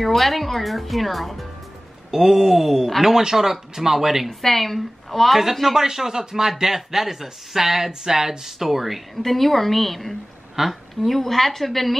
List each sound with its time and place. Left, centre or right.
0.0 s speech: centre
2.0 s speech: centre
4.3 s speech: centre
5.9 s speech: centre